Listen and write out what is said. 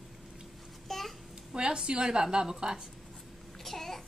Yeah. What else do you learn about in Bible class? Okay.